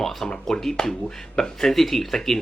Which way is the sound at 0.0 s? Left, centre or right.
Centre.